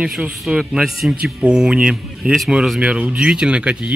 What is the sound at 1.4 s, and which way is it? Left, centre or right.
A man's voice, centre.